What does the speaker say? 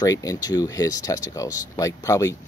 Straight into his testicles, like probably.